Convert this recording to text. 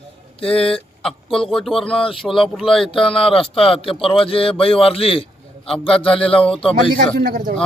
ते अक्कलकोटवरनं सोलापूरला येताना रस्ता, ते परवा जे बाई वारली, अपघात झालेला होता बाईचा.